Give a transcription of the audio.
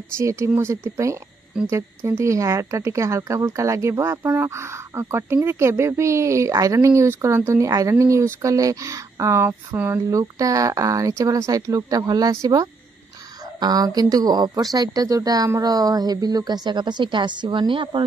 ଅଛି ଏଠି ମୁଁ ସେଥିପାଇଁ ଯେମିତି ହେୟାରଟା ଟିକେ ହାଲକା ଫୁଲକା ଲାଗିବ। ଆପଣ କଟିଂରେ କେବେ ବି ଆଇରନିଂ ୟୁଜ୍ କରନ୍ତୁନି। ଆଇରନିଂ ୟୁଜ୍ କଲେ ଲୁକ୍ଟା, ନିଚେ ବାଲା ସାଇଡ଼୍ ଲୁକ୍ଟା ଭଲ ଆସିବ, କିନ୍ତୁ ଅପର ସାଇଡ଼୍ଟା ଯେଉଁଟା ଆମର ହେଭି ଲୁକ୍ ଆସିବା କଥା, ସେଇଟା ଆସିବନି। ଆପଣ।